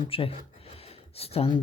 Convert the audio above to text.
Niemczech. Stan.